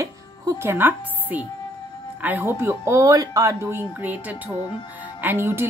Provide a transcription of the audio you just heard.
Who cannot see. I hope you all are doing great at home and utilizing.